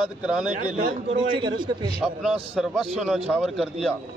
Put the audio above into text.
कराने के लिए अपना सर्वस्व न्यौछावर कर दिया।